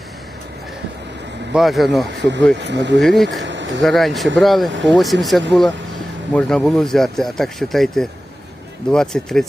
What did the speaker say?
Бажано, щоб ви на другий рік заранше брали, по 80 було, можна було взяти, а так, вважайте, 20-30.